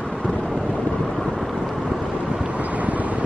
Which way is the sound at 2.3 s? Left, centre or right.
Right.